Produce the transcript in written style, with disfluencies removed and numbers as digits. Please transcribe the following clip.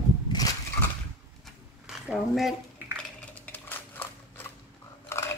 2 เม็ด